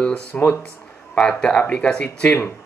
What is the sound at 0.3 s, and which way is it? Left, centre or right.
Speech, left.